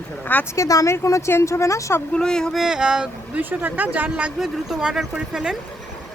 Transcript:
আজকে দামের কোনো চেঞ্জ হবে না, সবগুলোই হবে 200 টাকা। যার লাগবে দ্রুত অর্ডার করে ফেলেন।